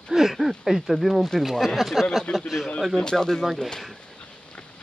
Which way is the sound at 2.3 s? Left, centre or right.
Left.